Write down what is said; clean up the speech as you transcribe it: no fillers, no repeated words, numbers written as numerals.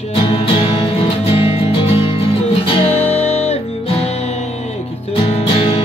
If you make it through.